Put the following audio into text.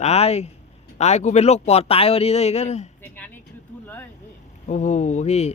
ตาย ตาย กูเป็นโรคปอดตายพอดีเลยก็ เสร็จงานนี้คือทุนเลยพี่ โอ้โหพี่